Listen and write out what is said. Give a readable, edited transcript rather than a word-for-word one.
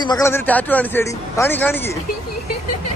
മക്കളെ നിന്റെ ടാറ്റു കാണിച്ചേടി, കാണിക്ക്.